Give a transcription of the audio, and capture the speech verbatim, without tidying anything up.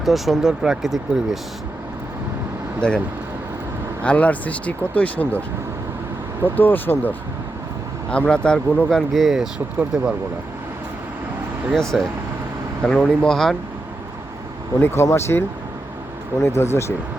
কত সুন্দর প্রাকৃতিক পরিবেশ দেখেন, আল্লাহর সৃষ্টি কতই সুন্দর, কত সুন্দর। আমরা তার গুণগান গেয়ে শোধ করতে পারবো না, ঠিক আছে? কারণ উনি মহান, উনি ক্ষমাশীল, উনি ধৈর্যশীল।